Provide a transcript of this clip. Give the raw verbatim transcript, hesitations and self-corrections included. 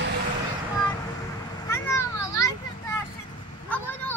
Var. Kanalıma like atarsınız. Abone.